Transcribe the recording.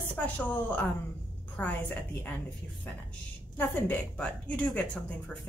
Special prize at the end if you finish. Nothing big, but you do get something for finishing.